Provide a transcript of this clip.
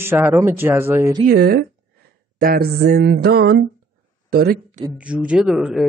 شهرام جزایریه، در زندان داره جوجه.